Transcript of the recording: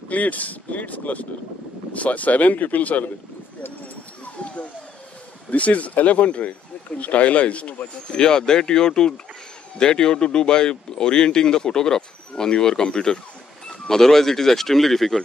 Pleats cluster. Seven cupules are there. This is elephant ray, stylized. Yeah, that you have to do by orienting the photograph on your computer. Otherwise, it is extremely difficult.